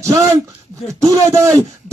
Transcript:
জাং তুলে দেয়।